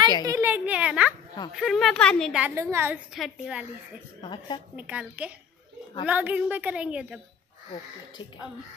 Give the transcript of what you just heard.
बाल्टी लेंगे है ना, हाँ। फिर मैं पानी डालूंगा उस छठी वाली से। अच्छा। निकाल के व्लॉगिंग भी करेंगे जब। ओके ठीक है।